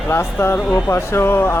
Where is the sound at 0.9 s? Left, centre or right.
Left.